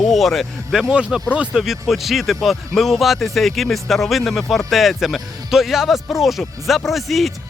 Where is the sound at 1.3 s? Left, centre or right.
Right.